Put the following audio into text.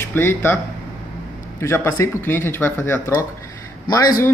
Display, tá? Eu já passei pro cliente, a gente vai fazer a troca. Mais um.